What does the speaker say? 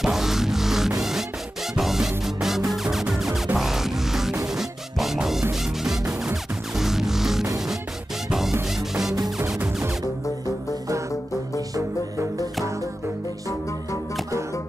(no speech)